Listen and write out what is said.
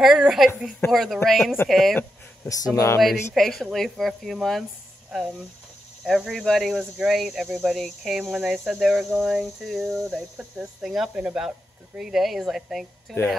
Right before the rains came. The And we're waiting patiently for a few months. Everybody was great. Everybody came when they said they were going to. They put this thing up in about 3 days, I think, 2.5